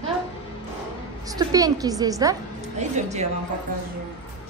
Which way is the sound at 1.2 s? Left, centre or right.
Centre.